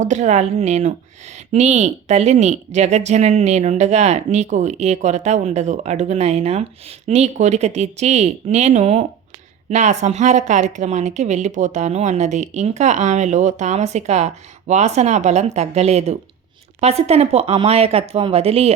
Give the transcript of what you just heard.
సముద్రరాలిని నేను, నీ తల్లిని జగజ్జనని నేనుండగా నీకు ఏ కొరత ఉండదు. అడుగునాయనా, నీ కోరిక తీర్చి నేను నా సంహార కార్యక్రమానికి వెళ్ళిపోతాను అన్నది. ఇంకా ఆమెలో తామసిక వాసనా బలం తగ్గలేదు. పసితనపు అమాయకత్వం వదిలి.